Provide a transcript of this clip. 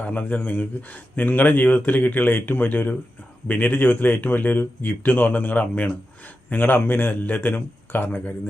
കാരണം എന്താ വെച്ചാൽ നിങ്ങൾക്ക് നിങ്ങളുടെ ജീവിതത്തിൽ കിട്ടിയുള്ള ഏറ്റവും വലിയൊരു, ബെന്നിയുടെ ജീവിതത്തിലെ ഏറ്റവും വലിയൊരു ഗിഫ്റ്റ് എന്ന് പറഞ്ഞാൽ നിങ്ങളുടെ അമ്മയാണ്. നിങ്ങളുടെ അമ്മയാണ് എല്ലാത്തിനും കാരണക്കാരി.